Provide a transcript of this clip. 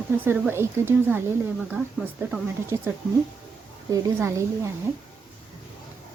आता सर्व एकजीव झालेलं आहे बघा, मस्त टोमॅटोची चटणी रेडी झालेली आहे.